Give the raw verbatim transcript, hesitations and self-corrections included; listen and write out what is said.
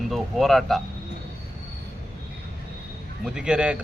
ಒಂದು ಹೋರಾಟ ಮುದಿಗೆರೆ.